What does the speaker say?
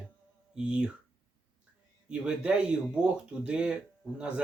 Їх. І веде їх Бог туди, в Назарет.